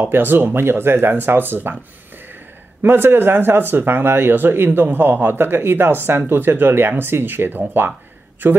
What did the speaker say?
表示我们有在燃烧脂肪。那么这个燃烧脂肪呢，有时候运动后哈，大概1到3度叫做良性血酮化，除非。